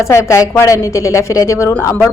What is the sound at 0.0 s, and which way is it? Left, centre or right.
A woman's voice, left.